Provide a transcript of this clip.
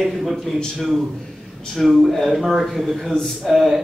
It with me to America because